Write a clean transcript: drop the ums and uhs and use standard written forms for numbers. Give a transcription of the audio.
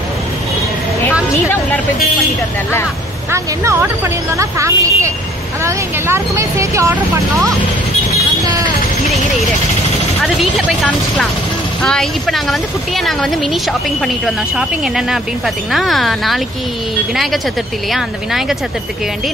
நீ தான் உள்ளார போய் புக் பண்ணிட்டு வந்தல்ல. நாங்கள் என்ன ஆர்டர் பண்ணியிருந்தோம்னா ஃபேமிலிக்கே, அதாவது எங்கள் எல்லாருக்குமே சேர்த்து ஆர்டர் பண்ணோம். அந்த இரு இரு இரு, அது வீட்டில் போய் காமிச்சிக்கலாம். இப்போ நாங்கள் வந்து குட்டியாக நாங்கள் வந்து மினி ஷாப்பிங் பண்ணிட்டு வந்தோம். ஷாப்பிங் என்னென்ன அப்படின்னு பார்த்தீங்கன்னா, நாளைக்கு விநாயகர் சதுர்த்தி இல்லையா, அந்த விநாயகர் சதுர்த்திக்கு வேண்டி.